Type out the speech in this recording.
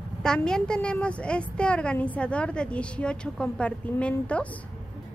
También tenemos este organizador de 18 compartimentos.